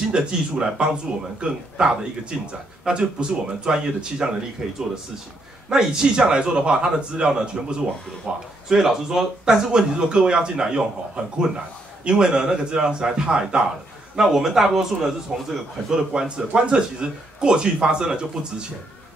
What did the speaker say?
新的技术来帮助我们更大的一个进展，那就不是我们专业的气象能力可以做的事情。那以气象来说的话，它的资料呢全部是网格化，所以老实说，但是问题是说各位要进来用吼很困难，因为呢那个资料量实在太大了。那我们大多数呢是从这个很多的观测，观测其实过去发生了就不值钱。